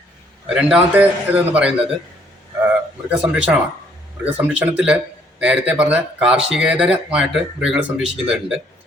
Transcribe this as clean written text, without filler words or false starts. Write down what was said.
രണ്ടാമത്തെ ഇതെന്ന് പറയുന്നത് മൃഗസംരക്ഷണമാണ്. മൃഗസംരക്ഷണത്തിൽ നേരത്തെ പറഞ്ഞ കാർഷികേതരമായിട്ട് മൃഗങ്ങളെ സംരക്ഷിക്കുന്നവരുണ്ട്.